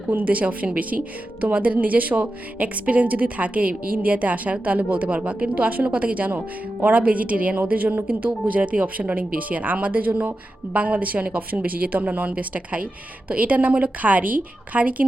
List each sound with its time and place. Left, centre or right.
0.1 s speech: right